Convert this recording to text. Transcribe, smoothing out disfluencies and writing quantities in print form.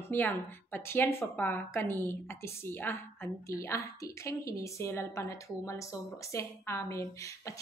Hmiang, Pathian Fapa ka ni, a ti si a, an ti a, tih thleng hi ni se Lalpan a thu malsawm rawh se. Amen.